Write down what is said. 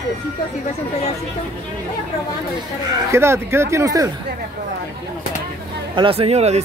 Sírvase un pedacito. Voy probando. ¿Qué edad tiene usted? A la señora dice.